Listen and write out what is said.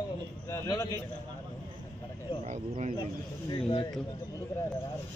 బాగా దూరం అయిపోయింది. ఏం చేస్తావు?